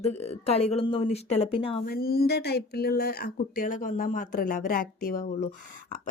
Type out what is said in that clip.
കളികളൊന്നും അവന് ഇഷ്ടമല്ല. പിന്നെ അവന്റെ ടൈപ്പിലുള്ള ആ കുട്ടികളൊക്കെ വന്നാൽ മാത്രമല്ല അവർ ആക്റ്റീവ് ആവുള്ളൂ. അപ്പം.